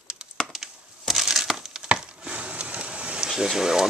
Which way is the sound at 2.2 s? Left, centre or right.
Right.